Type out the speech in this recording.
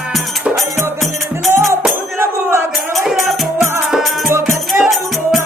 అయ్యో గన్నిలో పూసిన పువ్వ ఘనమైన పువ్వ, ఓ గన్నేరు పువ్వ.